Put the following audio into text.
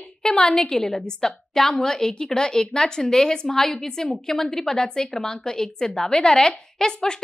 हे मान्य केलेलं दिसतं. त्यामुळं एकीकडे एकनाथ शिंदे हेच महायुतीचे मुख्यमंत्री पदाचे क्रमांक 1 चे दावेदार आहेत हे स्पष्ट.